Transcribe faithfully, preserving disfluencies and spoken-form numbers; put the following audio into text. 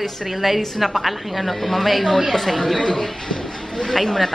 Israel. Dahil so napakalaking ano to. Mamaya i-haul ko sa inyo. Kain muna tayo.